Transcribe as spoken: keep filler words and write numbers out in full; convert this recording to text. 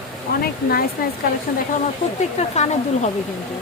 অনেক nice nice collection দেখালাম, আর প্রত্যেকটা কানের দুল হবে কিন্তু।